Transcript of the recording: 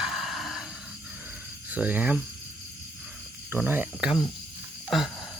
สวยงาม ตัวน้อยกำ